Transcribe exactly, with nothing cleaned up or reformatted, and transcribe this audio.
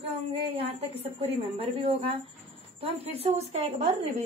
होंगे, यहाँ तक सबको रिमेम्बर भी होगा, तो हम फिर से उसका एक बार रिवीजन।